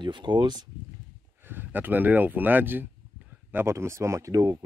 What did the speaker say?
Of course, na tunaendelea na uvunaji, na hapa tumesimama kidogo.